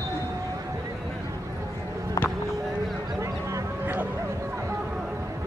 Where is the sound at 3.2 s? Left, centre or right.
Right.